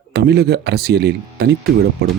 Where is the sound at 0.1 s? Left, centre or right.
Right.